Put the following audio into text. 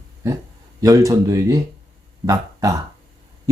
예? 열 전도율이 낮다.